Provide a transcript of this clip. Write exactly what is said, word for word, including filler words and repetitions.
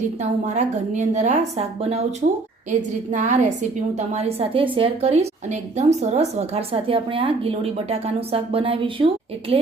રીતના હું મારા ઘરની અંદર આ શાક બનાવું છું, એ જ રીતના આ રેસીપી હું તમારી સાથે શેર કરીશ અને એકદમ સરસ વઘાર સાથે આપણે આ ગિલોડી બટાકાનું શાક બનાવીશું. એટલે.